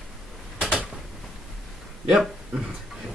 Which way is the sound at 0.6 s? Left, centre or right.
Centre.